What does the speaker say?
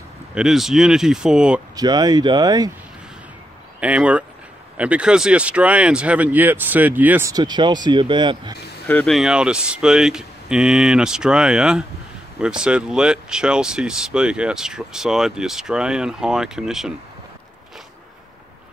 It is Unity 4J Day, and because the Australians haven't yet said yes to Chelsea about her being able to speak in Australia, we've said let Chelsea speak outside the Australian High Commission.